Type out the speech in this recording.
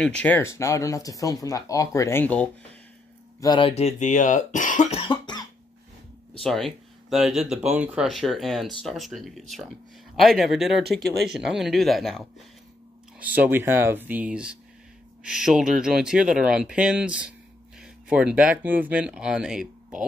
New chair, so now I don't have to film from that awkward angle that I did the, sorry, that I did the Bonecrusher and Starscream reviews from. I never did articulation. I'm going to do that now. So we have these shoulder joints here that are on pins, forward and back movement on a ball.